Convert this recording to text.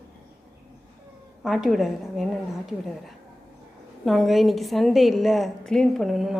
ஆட்டி விடாதடா, வேணாண்டா, ஆட்டி விடாதடா. நாங்கள் இன்றைக்கி சண்டே இல்லை, க்ளீன் பண்ணணும்.